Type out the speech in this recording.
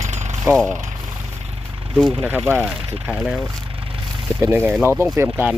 ก็ ดูนะครับว่าสุดท้ายแล้วจะเป็นยังไง เราต้องเตรียมการ